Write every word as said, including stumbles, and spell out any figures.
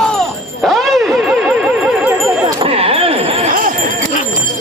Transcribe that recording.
ఏయ్!